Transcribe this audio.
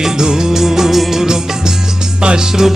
ലൂറും അശ്രു.